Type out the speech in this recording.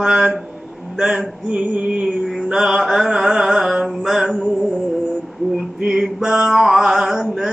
الذين آمنوا كتب عليكم.